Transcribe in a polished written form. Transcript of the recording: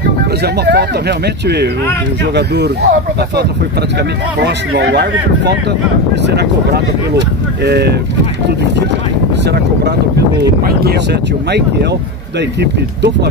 Pois é, uma falta realmente, o jogador, a falta foi praticamente próximo ao árbitro, falta que será cobrada pelo, tudo indica, será cobrada pelo número 7, o Maikel, da equipe do Flamengo.